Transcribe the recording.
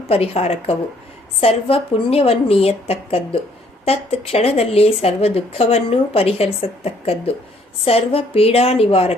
ಪರಿಹಾರಕವು, ಸರ್ವ ಪುಣ್ಯವನ್ನೀಯತಕ್ಕದ್ದು, ತತ್ಕ್ಷಣದಲ್ಲಿ ಸರ್ವ ದುಃಖವನ್ನೂ ಪರಿಹರಿಸತಕ್ಕದ್ದು, ಸರ್ವ ಪೀಡಾ ನಿವಾರಕ.